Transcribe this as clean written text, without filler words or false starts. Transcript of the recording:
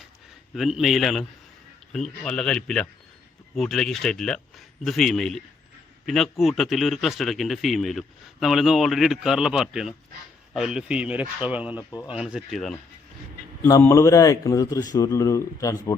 ഇവൻ മെയിലാണ്. ഇവൻ നല്ല കലിപ്പില്ല, കൂട്ടിലേക്ക് ഇഷ്ടമായിട്ടില്ല. ഇത് ഫീമെയിൽ. പിന്നെ ആ കൂട്ടത്തിൽ ഒരു ക്രസ്റ്റഡക്കിന്റെ ഫീമെയിലും. നമ്മളിന്ന് ഓൾറെഡി എടുക്കാറുള്ള പാർട്ടിയാണ്. അവരിൽ ഫീമെയിൽ എക്സ്ട്രാ വേണമെന്നുണ്ടപ്പോൾ അങ്ങനെ സെറ്റ് ചെയ്തതാണ്. നമ്മളിവരെ അയക്കുന്നത് തൃശ്ശൂരിലൊരു ട്രാൻസ്പോർട്ട്.